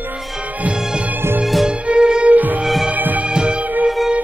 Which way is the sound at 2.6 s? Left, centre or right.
Centre.